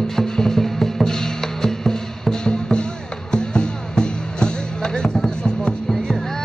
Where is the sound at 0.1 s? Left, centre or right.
Centre.